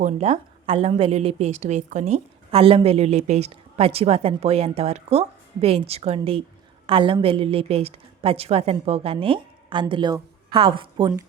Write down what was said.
స్పూన్ల అల్లం వెల్లుల్లి పేస్ట్ వేసుకొని అల్లం వెల్లుల్లి పేస్ట్ పచ్చివాసన పోయేంత వరకు వేయించుకోండి. అల్లం వెల్లుల్లి పేస్ట్ పచ్చివాసన పోగానే అందులో హాఫ్ స్పూన్.